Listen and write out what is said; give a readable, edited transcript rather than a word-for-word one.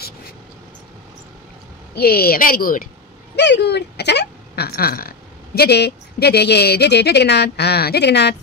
ये very good, very good, अच्छा है। हाँ हाँ, जय जय जय जय, ये जय जय जय जगन्नाथ, हाँ जय जगन्नाथ।